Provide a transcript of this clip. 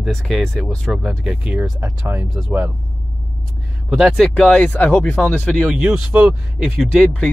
In this case, it was struggling to get gears at times as well. But that's it, guys. I hope you found this video useful. If you did, please